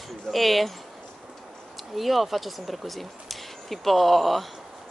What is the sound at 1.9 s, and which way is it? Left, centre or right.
Speech, centre.